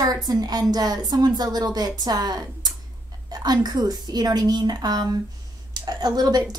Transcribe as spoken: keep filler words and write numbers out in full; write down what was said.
Starts and, and uh, someone's a little bit uh, uncouth, you know what I mean? Um, a little bit.